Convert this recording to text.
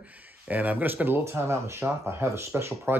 And I'm going to spend a little time out in the shop. I have a special project.